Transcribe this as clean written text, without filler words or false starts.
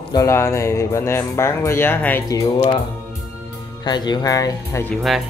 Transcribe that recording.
Đô la này thì bên em bán với giá 2 triệu, 2 triệu 2, 2 triệu 2.